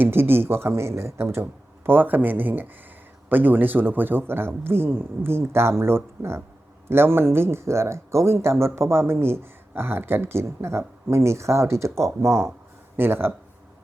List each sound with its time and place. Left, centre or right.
0.0 s speech: right
13.0 s speech: right